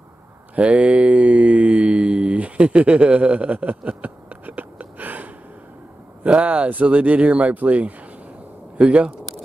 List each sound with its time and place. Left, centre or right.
0.6 s mantra: right
6.2 s speech: right